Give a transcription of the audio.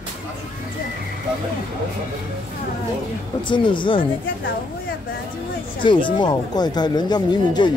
那真的是很，这有什么好怪胎？人家明明就。